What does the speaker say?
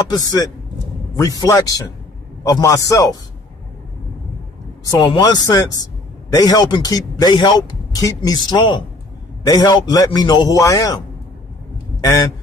Opposite reflection of myself. So in one sense, they help keep me strong. They help let me know who I am. And